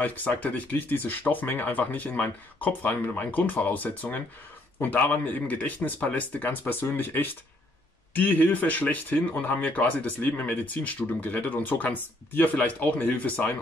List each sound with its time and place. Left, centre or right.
0.0 s speech: left